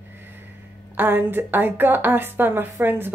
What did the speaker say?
And I got asked by my friends